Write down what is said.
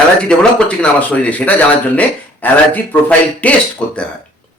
Allergy develop করছে কিনা আমার শরীরে সেটা জানার জন্য allergy profile test করতে হয়।